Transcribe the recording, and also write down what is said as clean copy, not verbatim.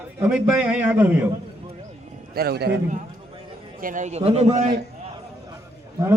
અમિતભાઈ, અહીં આગળ ગયો. ઉતારો ઉતારો. ચેન આવી ગયો. કનુભાઈ.